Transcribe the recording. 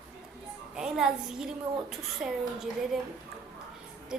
En az 20-30 sene önce dedim.